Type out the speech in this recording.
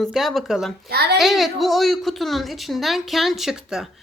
Gel bakalım. Ya ben Evet, bu oyu kutunun içinden Ken çıktı.